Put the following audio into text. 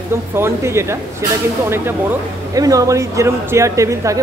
একদম ফ্রন্টে যেটা, সেটা কিন্তু অনেকটা বড়। এমনি নর্মালি যেরকম চেয়ার টেবিল থাকে।